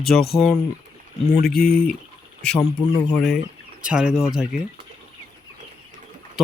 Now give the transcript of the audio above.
যখন মুরগি সম্পূর্ণ ঘরে ছাড়ে দেওয়া থাকে।